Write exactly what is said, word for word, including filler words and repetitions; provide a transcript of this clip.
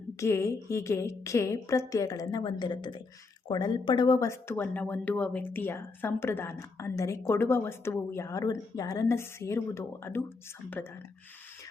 ಗೆ ಹೀಗೆ ಖೆ ಪ್ರತ್ಯಯಗಳನ್ನು ಹೊಂದಿರುತ್ತದೆ. ಕೊಡಲ್ಪಡುವ ವಸ್ತುವನ್ನು ಹೊಂದುವ ವ್ಯಕ್ತಿಯ ಸಂಪ್ರದಾನ, ಅಂದರೆ ಕೊಡುವ ವಸ್ತುವು ಯಾರು ಯಾರನ್ನು ಸೇರುವುದೋ ಅದು ಸಂಪ್ರದಾನ.